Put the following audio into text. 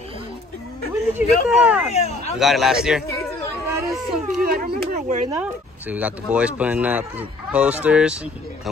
When did you get that? We got it last year. That is so cute. I remember wearing that. So we got the boys putting up the posters. And